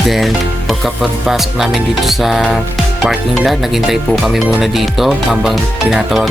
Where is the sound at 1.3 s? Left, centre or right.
Centre.